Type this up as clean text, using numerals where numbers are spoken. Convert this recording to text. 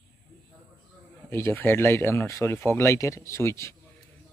এই যে হেডলাইট, আপনার সরি ফগ লাইটের সুইচ।